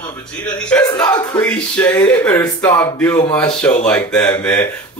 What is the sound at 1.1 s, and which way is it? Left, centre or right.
A man's voice, centre.